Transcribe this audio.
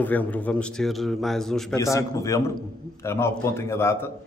Novembro vamos ter mais um espetáculo. Dia 5 de novembro, apontem a data.